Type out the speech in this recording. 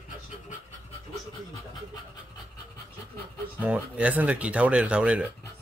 もう休んだ時倒れる倒れる。